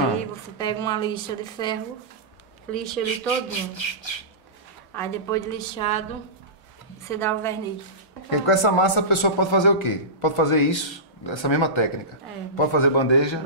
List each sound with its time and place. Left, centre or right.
0.6 s a woman's voice: centre
3.4 s a man's voice: left
4.9 s a woman's voice: centre
7.1 s a woman's voice: centre
8.3 s a man's voice: left